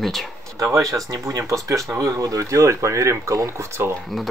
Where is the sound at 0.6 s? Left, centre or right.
Right.